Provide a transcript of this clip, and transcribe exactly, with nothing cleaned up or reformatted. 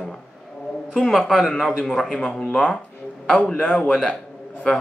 ثم قال الناظم رحمه الله: أو لا ولا.